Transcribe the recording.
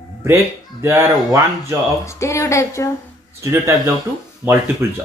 Break their one job, stereotype job, stereotype job to multiple job.